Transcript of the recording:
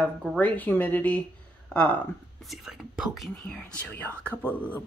Great humidity. Let's see if I can poke in here and show y'all a couple of little